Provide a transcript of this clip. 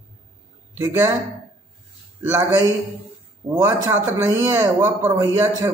ठीक है, लागई। वह छात्र नहीं है, वह पढ़वैया छै।